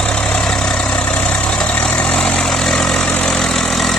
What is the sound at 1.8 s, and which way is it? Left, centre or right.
Vehicle, centre.